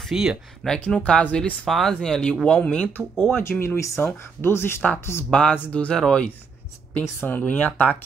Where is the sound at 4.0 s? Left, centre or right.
Left.